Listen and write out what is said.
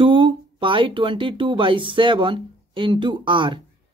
2 pi 22/7 into r।